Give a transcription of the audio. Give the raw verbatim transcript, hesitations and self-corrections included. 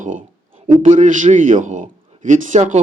Убережи його від всякого.